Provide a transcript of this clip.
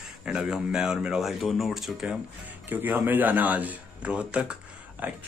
And अभी हम, मैं और मेरा भाई दोनों उठ चुके हैं हम, क्योंकि हमें जाना आज रोहतक।